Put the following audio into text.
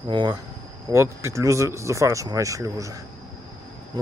О, вот петлю зафоршмачили уже.